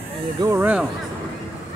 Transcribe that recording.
And you go around.